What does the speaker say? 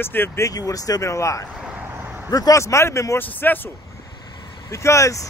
If Biggie would have still been alive, Rick Ross might have been more successful because